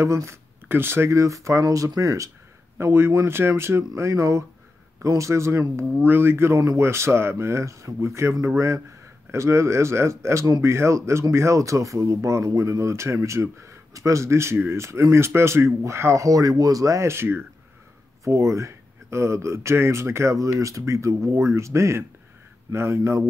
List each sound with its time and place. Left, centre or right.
0.0 s speech: right
0.7 s speech: right
1.1 s speech: right
2.8 s speech: right
16.3 s speech: right
18.2 s speech: right